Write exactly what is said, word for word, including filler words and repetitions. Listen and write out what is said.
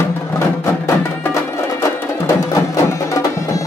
(no speech)